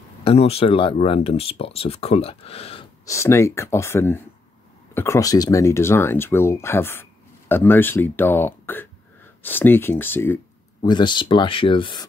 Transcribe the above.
And also like random spots of colour. Snake often, across his many designs, will have a mostly dark sneaking suit with a splash of